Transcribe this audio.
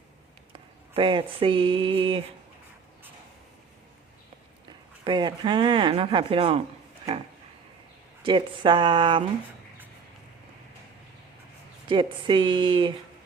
84 85เนาะค่ะพี่น้องค่ะ 73 74